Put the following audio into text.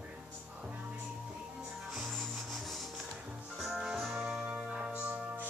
Oh, now maybe they're not talking about that. I was thinking.